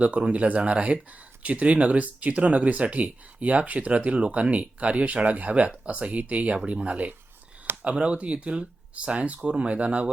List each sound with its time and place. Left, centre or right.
0.0 s speech: right